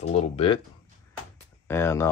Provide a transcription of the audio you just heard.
A little bit. And